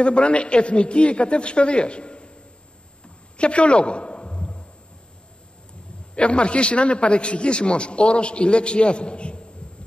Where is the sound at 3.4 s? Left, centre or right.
Left.